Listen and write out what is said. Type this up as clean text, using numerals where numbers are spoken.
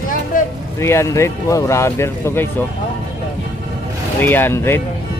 300. 300. Wow, rubber to guys, oh. 300.